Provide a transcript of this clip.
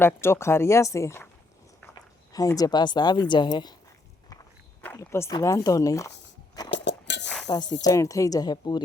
થોડાક ચોખા રહ્યા છે, હાંજે પાછા આવી જાહે એટલે પછી વાંધો નહીં, પાછી ચણ થઈ જાહે પૂરી.